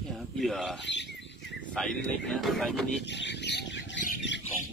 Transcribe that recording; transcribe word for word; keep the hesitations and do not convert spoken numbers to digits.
เนี่ยครับเหยื่อ ไซส์เล็กนะไซส์มินิ ของ